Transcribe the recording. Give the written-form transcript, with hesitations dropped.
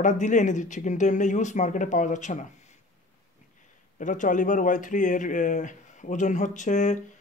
Order দিলে এনে দিচ্ছি, কিন্তু এমনি ইউজ মার্কেটে পাওয়া যাচ্ছে না। এটা হচ্ছে অলিভার Y3, এর ওজন হচ্ছে